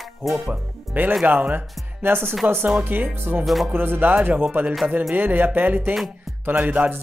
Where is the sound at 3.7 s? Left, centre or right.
Right.